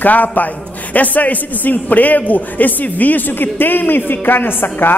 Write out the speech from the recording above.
Pai. Esse desemprego, esse vício que teima em ficar nessa casa.